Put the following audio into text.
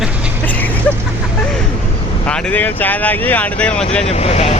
Aunty దగ్గర చాయ్ తాగి aunty దగ్గర మంచిగా చెప్తున్నా చాయ్.